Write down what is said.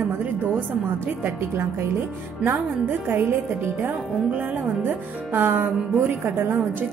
இந்த மாதிரி தோசை மாதிரி தட்டிக்கலாம் கையிலே. நான் வந்து கையிலே தட்டிட்டேன். உங்களால் வந்து பூரி கட்டெல்லாம் வச்சு.